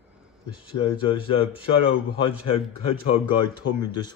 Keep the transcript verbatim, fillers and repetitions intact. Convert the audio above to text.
The, the, the Shadow Hedgehog, Hedgehog guy told me this.